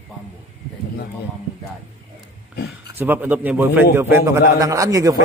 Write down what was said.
Paham bu? Janji mama muda. Sebab adep nya boyfriend, girlfriend tu kadang-kadang an girlfriend.